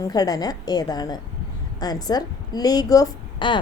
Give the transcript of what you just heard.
സംഘടന ഏതാണ്? Answer league of.